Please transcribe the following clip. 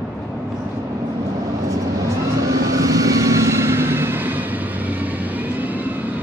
(no speech)